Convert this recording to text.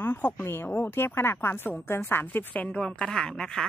6 นิ้ว เทียบขนาดความสูงเกิน 30 เซนรวมกระถางนะคะ